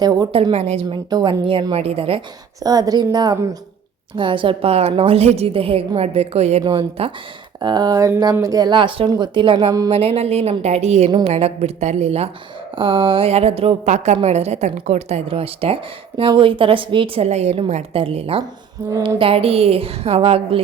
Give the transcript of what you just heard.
Hotel management 1 year ಮಾಡಿದ್ದಾರೆ. So ಅದರಿಂದ ಸ್ವಲ್ಪ ನಾಲೆಜ್ ಇದೆ ಹೇಗೆ ಮಾಡಬೇಕು ಏನು ಅಂತ. ನಮಗೆಲ್ಲ ಅಷ್ಟೊಂದು ಗೊತ್ತಿಲ್ಲ. ನಮ್ಮ ಮನೆಯಲ್ಲಿ ನಮ್ಮ ಡ್ಯಾಡಿ ಏನೂ ಮಾಡೋಕ್ಕೆ ಬಿಡ್ತಾಯಿರಲಿಲ್ಲ. ಯಾರಾದರೂ ಪಾಕ ಮಾಡಿದ್ರೆ ತಂದು ಕೊಡ್ತಾಯಿದ್ರು ಅಷ್ಟೇ. ನಾವು ಈ ಥರ ಸ್ವೀಟ್ಸ್ ಎಲ್ಲ ಏನೂ ಮಾಡ್ತಾಯಿರಲಿಲ್ಲ. ಡ್ಯಾಡಿ ಆವಾಗಲೇ.